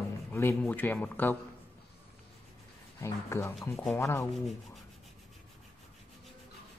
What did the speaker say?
Lên mua cho em một cốc. Anh Cường không có đâu.